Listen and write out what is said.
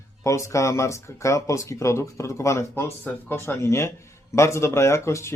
Polska marka, polski produkt, produkowany w Polsce, w Koszalinie. Bardzo dobra jakość.